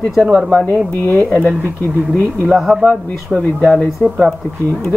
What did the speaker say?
चंद वर्मा ने BA LLB की degree Allahabad विश्वविद्यालय से प्राप्त की. ಇದು.